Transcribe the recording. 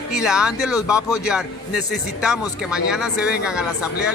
Y la ANDE los va a apoyar. Necesitamos que mañana se vengan a la Asamblea.